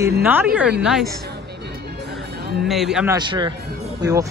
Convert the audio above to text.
Naughty or nice? Maybe, I'm not sure. We will.